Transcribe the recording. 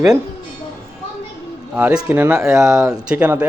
দিবেন। আর স্ক্রিনে না ঠিকানাতে।